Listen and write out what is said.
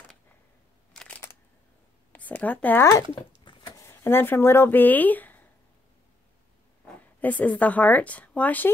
So I got that. And then from Little Bee, this is the heart washi.